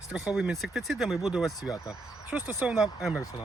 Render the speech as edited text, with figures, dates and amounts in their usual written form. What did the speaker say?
Страховими інсектицидами, і буде у вас свято. Що стосовно Емерсона.